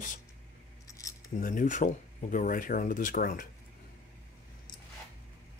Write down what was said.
And the neutral will go right here onto this ground.